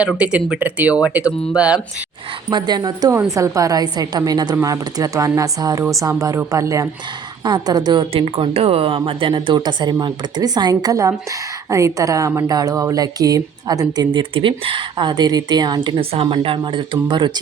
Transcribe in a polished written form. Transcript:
ರೊಟ್ಟಿ ತಿಂದ್ಬಿಟ್ಟಿರ್ತೀವಿ ಹೊಟ್ಟೆ ತುಂಬ. ಮಧ್ಯಾಹ್ನ ಹೊತ್ತು ಒಂದು ಸ್ವಲ್ಪ ರೈಸ್ ಐಟಮ್ ಏನಾದರೂ ಮಾಡಿಬಿಡ್ತೀವಿ, ಅಥವಾ ಅನ್ನ, ಸಾರು, ಸಾಂಬಾರು, ಪಲ್ಯ ಆ ಥರದ್ದು ತಿಂದ್ಕೊಂಡು ಮಧ್ಯಾಹ್ನದ ಊಟ ಸರಿ ಮಾಡಿಬಿಡ್ತೀವಿ. ಸಾಯಂಕಾಲ ಈ ಥರ ಮಂಡಾಳು, ಅವಲಕ್ಕಿ ಅದನ್ನು ತಿಂದಿರ್ತೀವಿ. ಅದೇ ರೀತಿ ಆಂಟಿನೂ ಸಹ ಮಂಡಾಳು ಮಾಡಿದ್ರೆ ತುಂಬ ರುಚಿ.